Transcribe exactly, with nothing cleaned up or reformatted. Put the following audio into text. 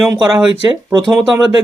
নিয়ম করা হয়েছে। প্রথমত আমরা।